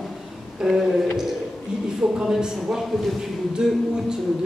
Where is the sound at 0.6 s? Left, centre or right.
Centre.